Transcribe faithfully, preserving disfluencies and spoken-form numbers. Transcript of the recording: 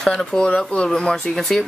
Trying to pull it up a little bit more so you can see it.